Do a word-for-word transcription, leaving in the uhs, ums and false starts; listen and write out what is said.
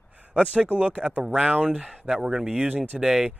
Let's take a look at the round that we're gonna be using today.